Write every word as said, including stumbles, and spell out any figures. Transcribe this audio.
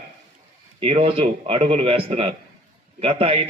ఈరోజు అడుగులు వేస్తున్నారు. గత ఐదు.